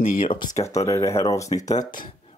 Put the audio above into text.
Ni uppskattade det här avsnittet.